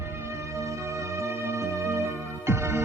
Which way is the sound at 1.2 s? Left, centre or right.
Right.